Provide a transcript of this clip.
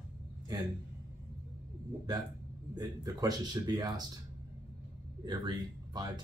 And the question should be asked every 5,